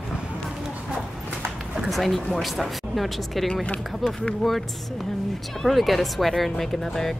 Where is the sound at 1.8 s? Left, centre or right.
Centre.